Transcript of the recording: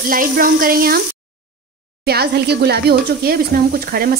Light brown करेंगे हम। प्याज हल्की गुलाबी हो चुकी है। अब इसमें हम कुछ खड़े मसाले।